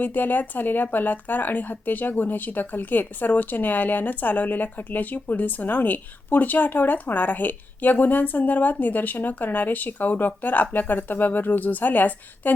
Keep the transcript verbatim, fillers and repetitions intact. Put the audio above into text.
महाविद्यालयात झालेल्या बलात्कार आणि हत्येच्या गुन्ह्याची दखल घेत सर्वोच्च न्यायालयानं चालवलेल्या खटल्याची पुढील सुनावणी पुढच्या आठवड्यात होणार आहे. या गुन्ह्यांसंदर्भात निदर्शनं करणारे शिकाऊ डॉक्टर आपल्या कर्तव्यावर रुजू झाल्यास.